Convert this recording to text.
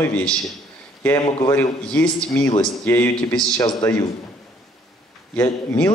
Вещи. Я ему говорил, есть милость, я ее тебе сейчас даю. Милость.